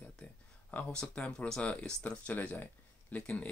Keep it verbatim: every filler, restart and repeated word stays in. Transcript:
जाते हैं। हाँ, हो सकता है हम थोड़ा सा इस तरफ चले जाएं, लेकिन।